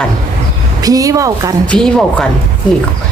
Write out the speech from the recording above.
ผีเว้ากัน ผีเว้ากัน นี่